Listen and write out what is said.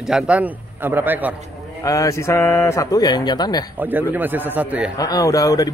Jantan berapa ekor? Sisa satu ya yang jantan ya. Oh, jantan cuma sisa satu ya? Udah.